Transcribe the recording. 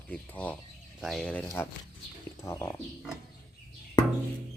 หยิบท่อใส่ไปเลยนะครับหยิบท่อออก